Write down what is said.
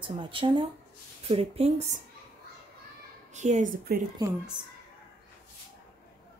To my channel, Pretty Pinks. Here is the Pretty Pinks.